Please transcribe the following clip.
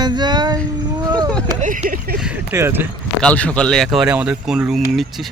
ঠিক আছে, কাল সকালে একেবারে আমাদের কোন রুম নিচ্ছি।